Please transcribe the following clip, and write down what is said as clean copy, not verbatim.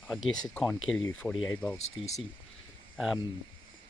I guess it can't kill you, 48 volts DC.